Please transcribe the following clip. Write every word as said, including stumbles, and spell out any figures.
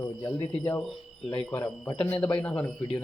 તો જલ્દીથી જાઓ, લાઈક વાળા બટનને દબાવી નાખો અને વિડીયોને.